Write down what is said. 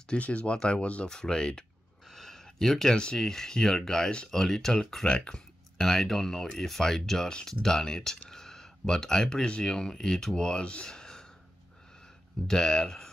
This is what I was afraid. You can see here, guys, a little crack, and I don't know if I just done it, but I presume it was there.